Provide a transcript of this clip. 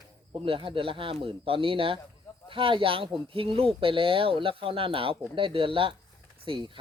ผมเหลือเดือนละ50,000ตอนนี้นะ ถ้ายางผมทิ้งลูกไปแล้ว แล้วเข้าหน้าหนาวผมได้เดือนละ4